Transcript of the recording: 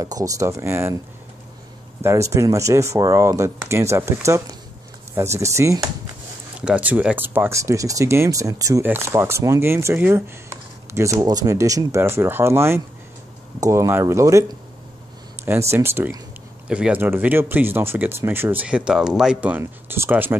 Cool stuff. And that is pretty much it for all the games I picked up. As you can see, I got two Xbox 360 games and two Xbox One games right here. Gears of War Ultimate Edition, Battlefield Hardline, GoldenEye Reloaded, and Sims 3. If you guys enjoyed the video, please don't forget to make sure to hit that like button, subscribe to my